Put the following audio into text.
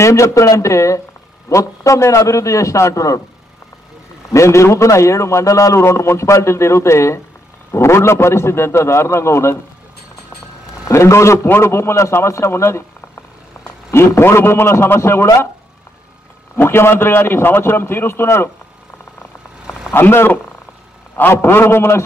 ఏం చెప్తున్నాడంటే మొత్తం నేను అభివృద్ధి చేసిన అంటున్నాడు. నేను తిరుగుతున్న 7 మండలాలు 2 మున్సిపాలిటీలు తిరిగితే రోడ్ల పరిస్థితి ఎంత దారుణంగా ఉన్నది. రెండోది పోడు భూముల సమస్య ఉన్నది. ఈ పోడు భూముల సమస్య కూడా ముఖ్యమంత్రి గారు ఈ సంవత్సరం తీరుస్తున్నాడు. అందరూ ఆ పోడు భూములకు